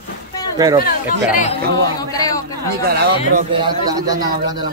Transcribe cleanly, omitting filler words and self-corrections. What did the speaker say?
Pero esperamos que no. No creo que Nicaragua creo que ya andan hablando de la